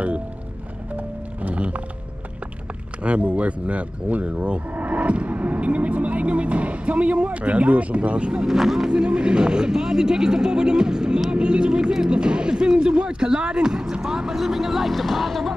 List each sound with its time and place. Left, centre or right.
0.9 s music: right
3.0 s speech: right
8.5 s speech: centre
8.9 s speech: right; by 15.5 s centre